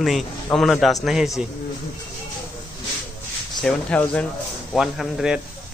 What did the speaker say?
Ni omono das nai hai si. 7100.